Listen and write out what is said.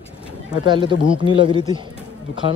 मैं पहले तो भूख नहीं लग रही थी, तो खाना।